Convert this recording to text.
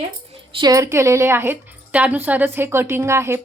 Share केलेले आहेत, त्यानुसारच हे कटिंग आहे.